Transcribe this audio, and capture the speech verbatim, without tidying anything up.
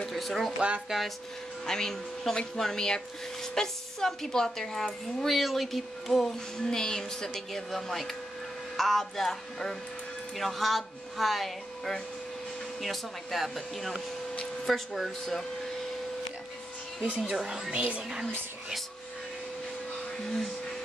Three. So don't laugh, guys. I mean, don't make fun of me. I, but some people out there have really people names that they give them, like Abda, or, you know, Hob, Hi, or, you know, something like that. But, you know, first words, so, yeah. These things are amazing. I'm serious. Mm.